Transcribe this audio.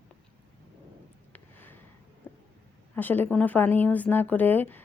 আসলে কোনো পানি ইউজ না করে।